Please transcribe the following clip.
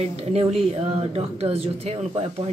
Newly doctors जो थे उनको अपॉइंट।